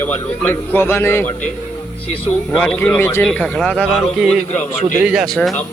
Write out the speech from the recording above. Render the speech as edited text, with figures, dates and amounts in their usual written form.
કોબાની વાટકી મેચીને ખખડાતા હતા કે સુધરી જશે.